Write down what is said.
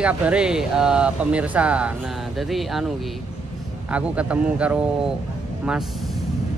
Kabare pemirsa. Nah, jadi anu ki, aku ketemu karo Mas.